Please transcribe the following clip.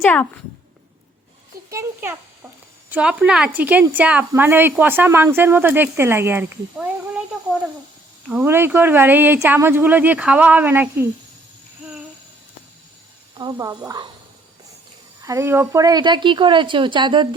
চাপ। চিকেন চাপ। চপ না, চিকেন চাপ, মানে ওই কষা মাংসের মতো দেখতে লাগে আর কি। ওইগুলোই তো করবো। ওগুলোই করবে। আর এই এই চামচগুলো দিয়ে খাওয়া হবে নাকি? হ্যাঁ। ও বাবা, আর এই ওপরে এটা কি করেছো চাদর?